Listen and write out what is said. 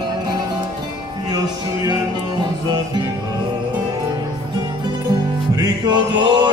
Još ću jednom zapivat. Priko.